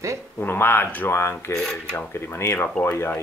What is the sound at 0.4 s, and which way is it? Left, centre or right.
Speech, left.